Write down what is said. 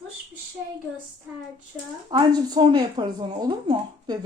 Bir şey göstereceğim. Anneciğim, sonra yaparız onu, olur mu? Bebeğim?